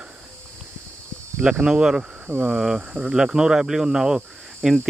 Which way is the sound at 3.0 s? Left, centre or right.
Centre.